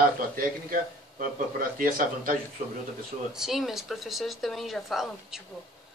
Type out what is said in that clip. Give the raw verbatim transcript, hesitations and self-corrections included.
A tua técnica para ter essa vantagem sobre outra pessoa. Sim, meus professores também já falam que, tipo,